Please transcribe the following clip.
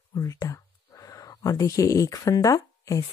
उल्टा। और देखिए एक फंदा ऐसे।